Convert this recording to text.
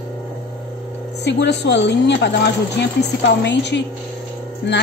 Segura sua linha para dar uma ajudinha, principalmente na